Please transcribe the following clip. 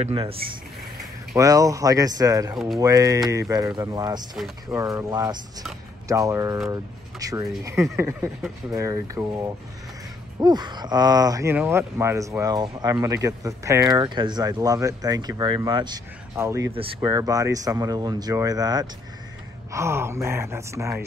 Goodness. Well, like I said, way better than last week or last Dollar Tree. Very cool. Ooh, you know what? Might as well. I'm gonna get the pear because I love it. Thank you very much. I'll leave the square body. Someone will enjoy that. Oh man, that's nice.